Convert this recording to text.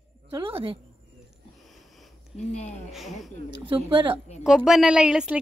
ಚಲೋ ಅದೇ, ಸೂಪರ್. ಕೊಬ್ಬನ್ನೆಲ್ಲ ಇಳಿಸ್ಲಿಕ್ಕೆ.